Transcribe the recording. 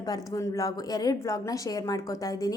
ಬರ್ದು ಒಂದು ವ್ಲಾಗು, ಎರಡು ವ್ಲಾಗ್ನ ಶೇರ್ ಮಾಡ್ಕೋತಾ ಇದ್ದೀನಿ.